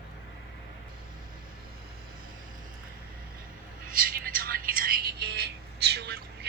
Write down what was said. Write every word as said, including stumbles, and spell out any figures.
주님은 정확히 저에게 지옥을 공개.